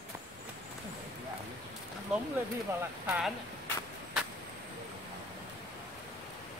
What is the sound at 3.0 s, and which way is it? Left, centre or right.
Speech, centre.